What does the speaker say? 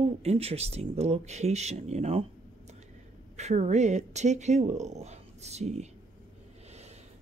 Interesting, the location, you know. Pretty cool. Let's see.